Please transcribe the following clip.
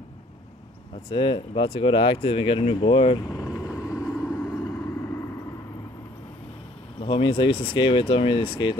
That's it. About to go to Active and get a new board. The homies I used to skate with don't really skate.